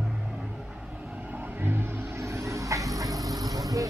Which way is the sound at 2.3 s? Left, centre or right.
Right.